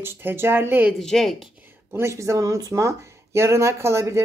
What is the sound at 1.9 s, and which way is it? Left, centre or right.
Speech, right.